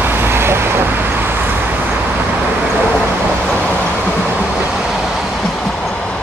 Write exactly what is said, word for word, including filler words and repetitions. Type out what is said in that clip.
(no speech)